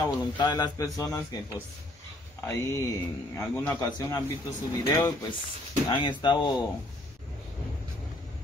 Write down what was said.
Voluntad de las personas que pues ahí en alguna ocasión han visto su video y pues han estado.